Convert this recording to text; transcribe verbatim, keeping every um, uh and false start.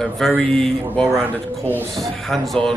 A very well-rounded course, hands-on.